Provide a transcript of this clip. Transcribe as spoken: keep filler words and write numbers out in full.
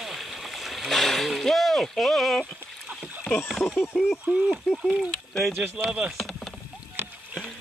Whoa! Oh! They just love us.